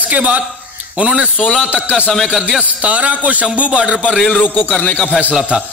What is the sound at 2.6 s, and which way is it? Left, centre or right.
Speech, right.